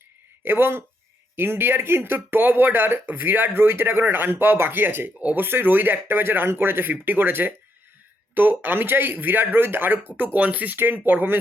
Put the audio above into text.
এবং ইন্ডিয়ার কিন্তু টপ অর্ডার বিরাট, রোহিতের এখনও রান পাওয়া বাকি আছে। অবশ্যই রোহিত একটা ম্যাচে রান করেছে, 50 করেছে। তো আমি চাই বিরাট, রোহিত আরও একটু কনসিস্টেন্ট পারফরমেন্স।